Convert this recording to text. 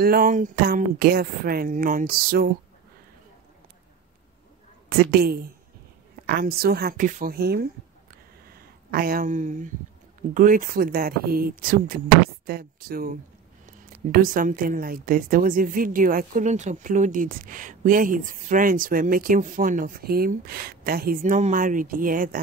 Long-term girlfriend Nonso today. I'm so happy for him. I am grateful that he took the bold step to do something like this. There was a video, I couldn't upload it, where his friends were making fun of him that he's not married yet.